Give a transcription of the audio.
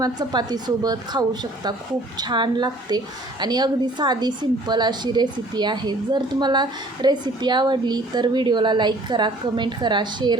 चपातीसोबत खाऊ शकता, खूप छान लागते आणि अगदी साधी सिंपल अशी रेसिपी आहे. जर तुम्हाला रेसिपी आवडली तर व्हिडिओला लाईक करा, कमेंट करा, शेअर.